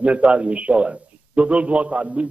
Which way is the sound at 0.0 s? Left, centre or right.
Right.